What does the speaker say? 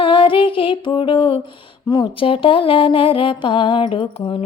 వారికిప్పుడు ముచ్చటల నర పాడుకొను.